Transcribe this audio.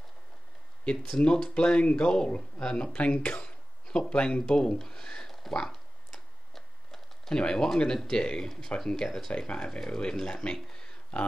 It's not playing goal. Not playing ball. Wow. Anyway, what I'm going to do, if I can get the tape out of it, it will even let me.